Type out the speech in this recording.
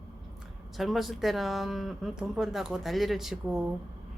젊었을 때는 돈 번다고 난리를 치고.